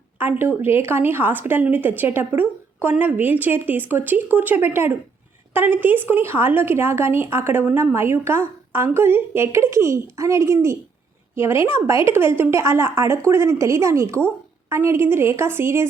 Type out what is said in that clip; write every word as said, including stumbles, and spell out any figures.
అంటూ రేఖాని హాస్పిటల్ నుండి తెచ్చేటప్పుడు కొన్న వీల్ చైర్ తీసుకొచ్చి కూర్చోబెట్టాడు. తనని తీసుకుని హాల్లోకి రాగానే అక్కడ ఉన్న మయూక, అంకుల్ ఎక్కడికి అని అడిగింది. ఎవరైనా బయటకు వెళ్తుంటే అలా అడగకూడదని తెలీదా నీకు అని అడిగింది రేఖ సీరియస్.